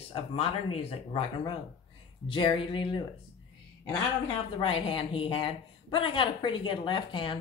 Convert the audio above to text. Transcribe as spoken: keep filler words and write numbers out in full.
Of modern music, rock and roll, Jerry Lee Lewis. And I don't have the right hand he had, but I got a pretty good left hand.